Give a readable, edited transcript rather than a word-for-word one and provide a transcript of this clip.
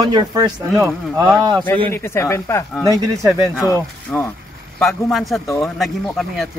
On your first ano? So yun, 1987 pa. 1987. So, Oh. Pag human sa to, naghimo kami at.